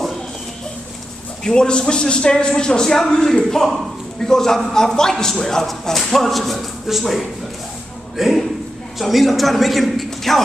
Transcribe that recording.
If you want to switch the stance, switch it on. See, I'm using a pump because I fight this way. I punch this way. Okay? So it means I'm trying to make him counter.